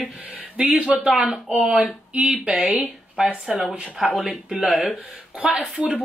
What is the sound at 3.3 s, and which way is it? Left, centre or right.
Speech, right.